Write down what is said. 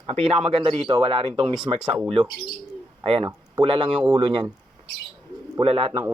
Ang pinakamaganda dito, wala rin tong mismark sa ulo. Ayan oh, pula lang yung ulo niyan. Pula lahat ng